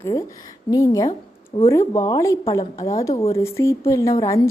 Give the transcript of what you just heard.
நீங்கள் ஒரு வாழைப்பழம், அதாவது ஒரு சீப்பு இல்லைன்னா ஒரு 5.